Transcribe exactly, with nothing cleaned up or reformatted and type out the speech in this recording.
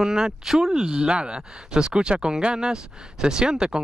Una chulada. Se escucha con ganas, se siente con